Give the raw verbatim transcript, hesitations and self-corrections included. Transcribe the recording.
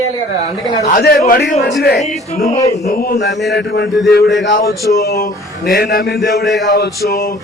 కదా, అందుకని అడుగుతున్నా. అదే నువ్వు అడిగింది మంచిదే. నువ్వు నువ్వు నమ్మినటువంటి దేవుడే కావచ్చు, నేను నమ్మిన దేవుడే కావచ్చు.